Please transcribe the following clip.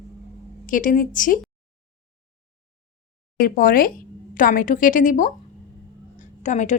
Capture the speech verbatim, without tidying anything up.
কেটে নিচ্ছি। এরপরে টমেটো কেটে নিব। টমেটো।